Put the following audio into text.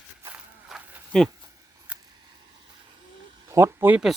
นี่ หดปุ๋ยไป